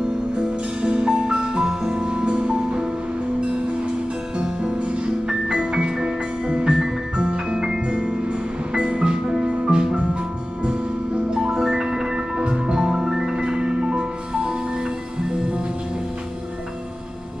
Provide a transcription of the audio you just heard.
(no speech)